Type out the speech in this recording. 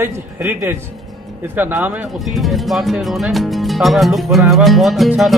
Heritage इसका नाम है, उसी एतबार से इन्होंने सारा लुक बनाया हुआ है, बहुत अच्छा।